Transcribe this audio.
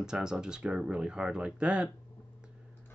Sometimes I'll just go really hard like that.